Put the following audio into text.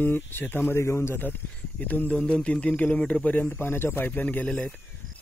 शेतामध्ये घेऊन जातात. इथून 2-2, 3-3 किलोमीटरपर्यंत पाण्याच्या पाईपलाईन गेलेल्या आहेत.